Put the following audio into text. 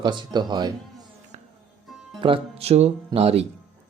প্রকাশিত হয়। প্রাচ্য নারী।